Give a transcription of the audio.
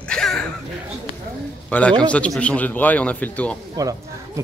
Voilà, comme ça tu peux changer de bras et on a fait le tour. Voilà.